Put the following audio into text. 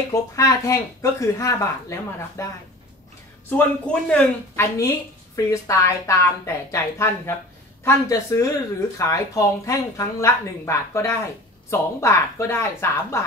ครบ 5 แท่งก็คือ 5 บาทแล้วมารับได้ ส่วนคูณ1อันนี้ฟรีสไตล์ตามแต่ใจท่านครับ ท่านจะซื้อหรือขายทองแท่งครั้งละ 1 บาทก็ได้ 2 บาทก็ได้ 3 บาท